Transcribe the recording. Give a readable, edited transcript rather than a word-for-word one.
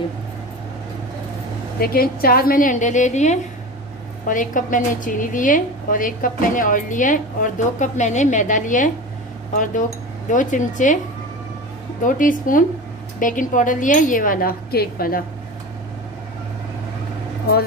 देखिए 4 मैंने अंडे ले लिए और 1 कप मैंने चीनी ली है और 1 कप मैंने ऑयल लिया है और 2 कप मैंने मैदा लिया है और दो चमचे 2 teaspoon baking powder लिया है, ये वाला केक वाला। और।